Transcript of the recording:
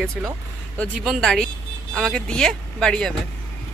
গেছিলো, তো জীবন দাঁড়িয়ে আমাকে দিয়ে বাড়ি যাবে।